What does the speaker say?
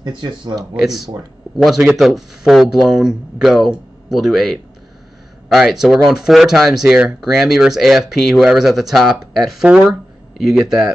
It's just slow. We'll do 4. Once we get the full-blown go, we'll do 8. All right, so we're going 4 times here. Granby versus AFP. Whoever's at the top at 4, you get that.